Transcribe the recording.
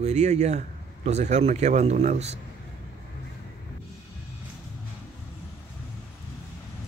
Tubería ya los dejaron aquí abandonados.